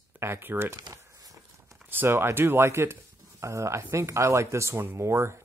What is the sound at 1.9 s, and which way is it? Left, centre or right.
Speech, right.